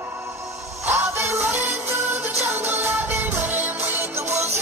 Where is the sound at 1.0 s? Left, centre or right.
Right.